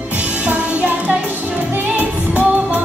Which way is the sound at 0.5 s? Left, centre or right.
Right.